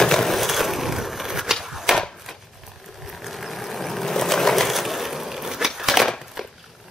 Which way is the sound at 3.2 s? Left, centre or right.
Centre.